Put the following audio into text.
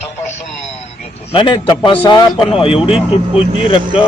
तपासून घेतो. नाही नाही, तपासा, पण एवढी तुटपुंजी रक्कम.